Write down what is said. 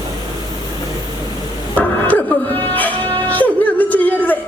പ്രഭു, എന്നെ ഒന്നും ചെയ്യരുത്.